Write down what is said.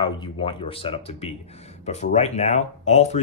you want your setup to be. But for right now, all three